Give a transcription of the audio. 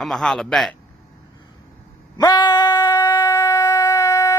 I'ma holler back.